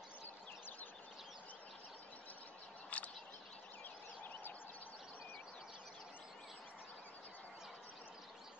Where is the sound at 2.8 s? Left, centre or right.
Left.